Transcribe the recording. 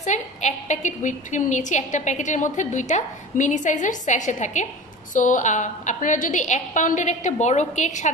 এক packet whip cream নিয়েছি, একটা প্যাকেটের মধ্যে দুইটা মিনি সাইজের স্যাশে থাকে। সো আপনারা যদি 1 পাউন্ডের একটা বড় কেক